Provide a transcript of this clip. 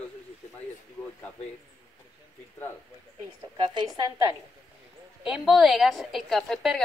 El sistema digestivo del café filtrado. Listo, café instantáneo. En bodegas, el café.